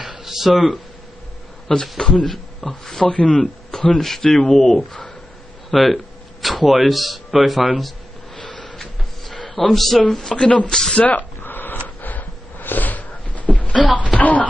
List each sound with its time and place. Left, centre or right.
0.2 s speech: centre
1.7 s speech: centre
8.4 s a sound: centre
8.7 s a sound: centre
10.3 s speech: left
10.7 s speech: centre
11.0 s speech: left
11.4 s a sound: left
13.9 s speech: left